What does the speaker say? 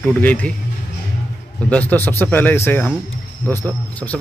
टूट गई थी। तो दोस्तों सबसे पहले इसे हम